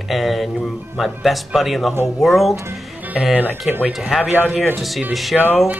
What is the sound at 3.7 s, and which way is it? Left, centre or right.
Speech, centre.